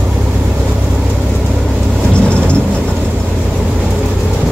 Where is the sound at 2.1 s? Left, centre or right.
Centre.